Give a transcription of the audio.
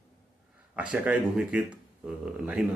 अशा काही भूमिकेत नाही ना?